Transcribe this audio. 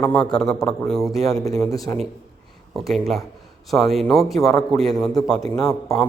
கருதப்படக்கூடிய உதயாதிபதி வந்து சனி. ஓகேங்களா? ஸோ அதை நோக்கி வரக்கூடியது வந்து பார்த்திங்கன்னா பாம்பு.